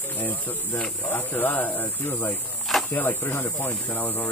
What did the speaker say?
And so after that, she had like 300 points, and I was already.